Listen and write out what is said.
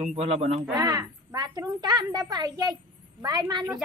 पहिला बनावं पाहिजे. बाथरूम तर आमदा पाहिजे. बाय माणूस.